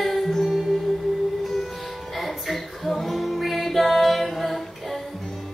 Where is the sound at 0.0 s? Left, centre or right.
Centre.